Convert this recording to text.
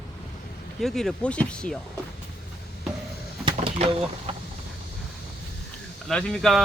여기를 보십시오. 귀여워. 안녕하십니까.